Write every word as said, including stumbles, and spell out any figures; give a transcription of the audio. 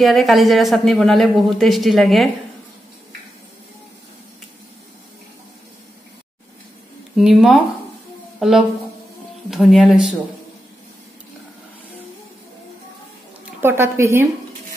ইয়াৰে কালিজিৰা চাটনি বনালে বহুত টেষ্টি লাগে। নিমখ অলপ, ধনিয়া লৈছোঁ। পটাত পিহিম।